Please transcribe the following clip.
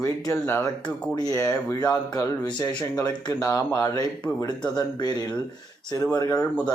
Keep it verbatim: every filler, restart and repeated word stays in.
வீட்டில் நடக்கக்கூடிய விழாக்கள், விசேஷங்களுக்கு நாம் அழைப்பு விடுத்ததன் பேரில் சிறுவர்கள் முதல்.